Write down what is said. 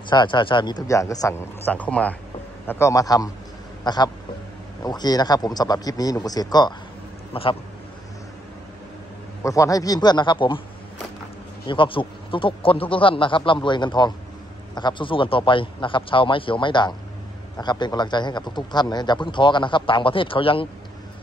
ใช่ใช่ใช่มีทุกอย่างก็สั่งเข้ามา แล้วก็มาทำ นะครับ โอเคนะครับ ผมสำหรับคลิปนี้หนุ่มเกษตรก็ นะครับ อวยพรให้พี่เพื่อนนะครับ ผม มีความสุขทุกๆคนทุกๆท่านนะครับร่ำรวยเงินทอง นะครับสู้ๆกันต่อไปนะครับ ชาวไม้เขียวไม้ด่าง นะครับ เป็นกำลังใจให้กับทุกๆท่านนะอย่าเพิ่งท้อกันนะครับ ต่างประเทศเขายัง